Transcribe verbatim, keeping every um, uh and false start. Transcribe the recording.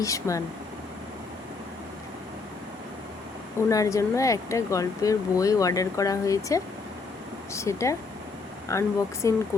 ইসমান। ওনার জন্য একটা গল্পের বই অর্ডার করা হয়েছে, সেটা আনবক্সিং।